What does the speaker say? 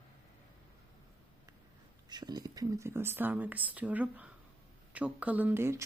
Şöyle ipimi de göstermek istiyorum. Çok kalın değil.